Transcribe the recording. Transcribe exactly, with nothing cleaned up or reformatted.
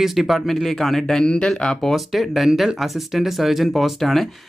ഡിപ്പാർട്ട്മെൻറ്റിലേക്കാണ്. Dental post, dental assistant surgeon പോസ്റ്റാണ്.